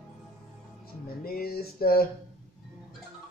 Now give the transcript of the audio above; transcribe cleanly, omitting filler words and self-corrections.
Som er næste.